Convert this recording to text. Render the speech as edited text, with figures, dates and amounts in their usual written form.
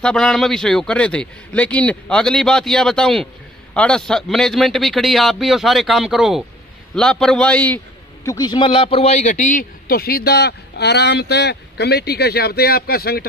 बनाने में भी सहयोग कर रहे थे। लेकिन अगली बात यह बताऊं, आड़ा मैनेजमेंट भी खड़ी है, आप भी और सारे काम करो हो, लापरवाही, क्योंकि इसमें लापरवाही घटी तो सीधा आराम से कमेटी के हिसाब से आपका संगठन।